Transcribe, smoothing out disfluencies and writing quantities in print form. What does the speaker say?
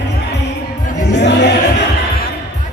Remember.